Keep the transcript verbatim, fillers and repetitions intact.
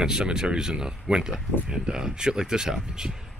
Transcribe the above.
In cemeteries in the winter, and uh, shit like this happens.